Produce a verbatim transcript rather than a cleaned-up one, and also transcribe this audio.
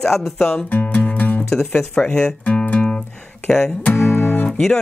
Add the thumb to the fifth fret here. Okay. You don't